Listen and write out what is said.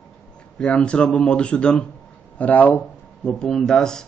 ଏଠି ଆନ୍ସର ହେବ ମଧୁସୂଦନ ରାଓ, ଗୋପବନ୍ଧୁ ଦାସ।